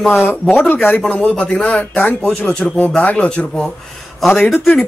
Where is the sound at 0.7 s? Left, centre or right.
Left.